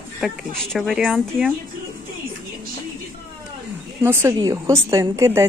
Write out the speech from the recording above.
Такий ще варіант є. Носові хустинки.